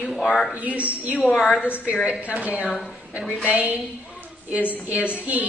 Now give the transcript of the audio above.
You are the Spirit, come down and remain is He.